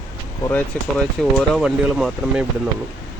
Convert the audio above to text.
കുറേശ്ശെ കുറേശ്ശെ ഓരോ വണ്ടികൾ മാത്രമേ വിടുന്നുള്ളൂ.